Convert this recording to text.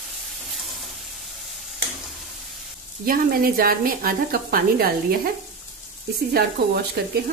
यहाँ मैंने जार में आधा कप पानी डाल दिया है। इसी जार को वॉश करके हम